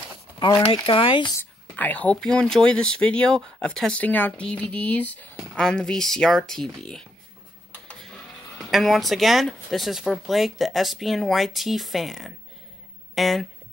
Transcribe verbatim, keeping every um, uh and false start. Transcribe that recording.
Alright guys, I hope you enjoy this video of testing out D V Ds on the V C R T V. And once again, this is for Blake, the S B N Y T fan. And